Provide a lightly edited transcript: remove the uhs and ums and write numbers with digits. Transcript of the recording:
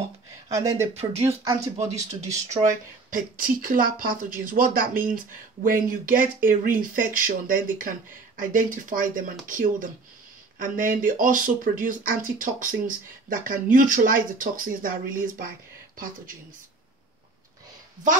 And then they produce antibodies to destroy particular pathogens. What that means, when you get a reinfection, then they can identify them and kill them. And then they also produce antitoxins that can neutralize the toxins that are released by pathogens.